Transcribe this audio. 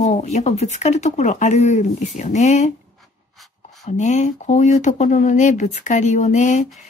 やっぱぶつかるところあるんですよね。ここね、こういうところのね、ぶつかりをね、